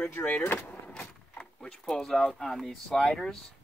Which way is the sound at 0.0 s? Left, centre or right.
Left.